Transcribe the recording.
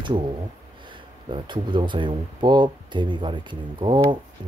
to부정사 용법, them이 가리키는 거.